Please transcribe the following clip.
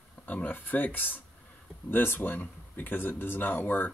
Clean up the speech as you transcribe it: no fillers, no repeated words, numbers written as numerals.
I'm going to fix this one because it does not work.